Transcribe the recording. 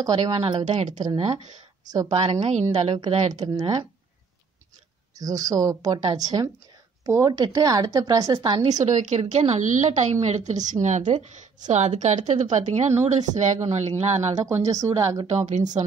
குறைவான அளவு தான் எடுத்திருந்தேன். ஸோ பாருங்கள், இந்த அளவுக்கு தான் எடுத்திருந்தேன். ஸோ போட்டாச்சு. போட்டுட்டு அடுத்த ப்ராசஸ் தண்ணி சுட வைக்கிறதுக்கே நல்ல டைம் எடுத்துடுச்சுங்க அது. ஸோ அதுக்கு அடுத்தது பார்த்திங்கன்னா நூடுல்ஸ் வேகணும் இல்லைங்களா, அதனால தான் கொஞ்சம் சூடாகட்டும் அப்படின்னு சொன்னேன்.